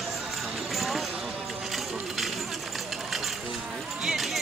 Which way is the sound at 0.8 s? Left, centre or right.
Centre.